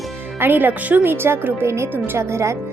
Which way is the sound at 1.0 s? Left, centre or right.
Right.